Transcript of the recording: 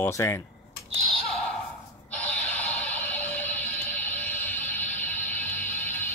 聲。